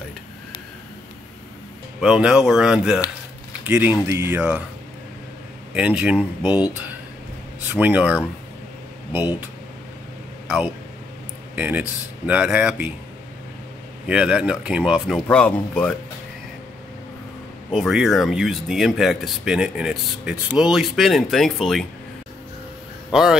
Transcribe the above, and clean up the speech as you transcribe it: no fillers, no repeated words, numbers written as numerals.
Well, now we're on the getting the engine bolt, swingarm bolt out, and it's not happy. Yeah, that nut came off no problem, but over here I'm using the impact to spin it, and it's slowly spinning, thankfully. All right.